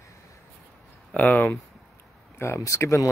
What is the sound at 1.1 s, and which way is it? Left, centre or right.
Speech, centre.